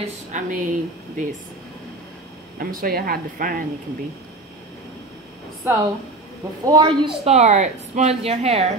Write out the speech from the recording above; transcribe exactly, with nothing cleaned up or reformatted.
I mean this. I'm gonna show you how defined it can be. So before you start sponging your hair,